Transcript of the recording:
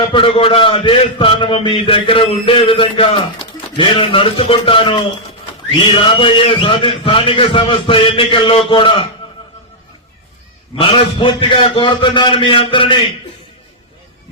అప్పుడు కూడా అదే స్థానము మీ దగ్గర ఉండే విధంగా నేను నడుచుకుంటాను. ఈ రాబోయే స్థానిక సంస్థ ఎన్నికల్లో కూడా మనస్ఫూర్తిగా కోరుతున్నాను మీ అందరినీ.